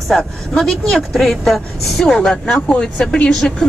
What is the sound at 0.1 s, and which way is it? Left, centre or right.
A woman's voice, centre.